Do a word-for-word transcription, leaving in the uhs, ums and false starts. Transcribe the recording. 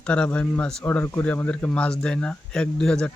তারা ভাই মাছ অর্ডার করে আমাদেরকে মাছ দেয় না, এক দুই হাজার।